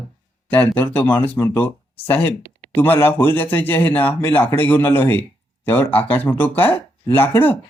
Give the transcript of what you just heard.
त्यानंतर तो माणूस म्हणतो, साहेब, तुम्हाला होळी रचायची आहे ना? मी लाकडं घेऊन आलो आहे. त्यावर आकाश म्हणतो, काय लाकडं?